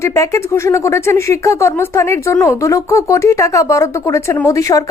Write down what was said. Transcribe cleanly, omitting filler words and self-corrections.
Package ঘোষণা করেছেন। শিক্ষা কর্মস্থানের জন্য 2 লক্ষ কোটি টাকা বরাদ্দ করেছেন মোদী সরকার।